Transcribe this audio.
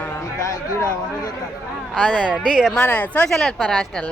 అదే మన social welfare hostel.